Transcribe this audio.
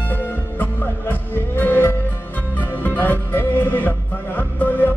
No malas quiere, al final terminan pagándole a